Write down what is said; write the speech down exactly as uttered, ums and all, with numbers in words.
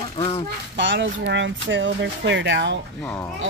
Bottles were on sale. They're cleared out. Aw.